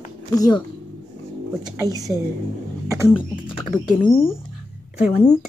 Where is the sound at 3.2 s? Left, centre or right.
Centre.